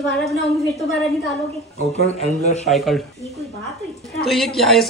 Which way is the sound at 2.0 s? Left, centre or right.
Left.